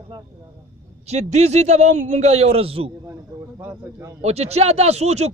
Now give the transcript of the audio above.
چې دې ځای ته به هم مونږ یو ورځ ځو، او چې چا دا سوچ.